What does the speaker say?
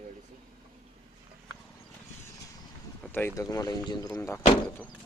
गाडीचं. आता एकदा तुम्हाला इंजिन रूम दाखवून देतो.